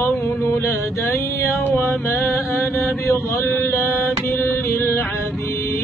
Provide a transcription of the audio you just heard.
القول لدي وما أنا بظلام للعبيد.